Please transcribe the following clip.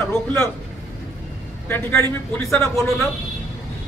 रोखलं. त्या ठिकाणी मी पोलिसांना बोलवलं.